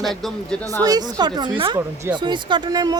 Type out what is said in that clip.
একদম যেটা না সুইস কটন না? সুইস কটন, জি আপু। সুইস কটনের।